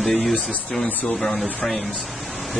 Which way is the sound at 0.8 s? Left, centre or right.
Left.